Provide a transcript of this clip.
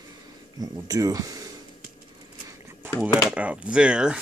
What we'll do, pull that out there.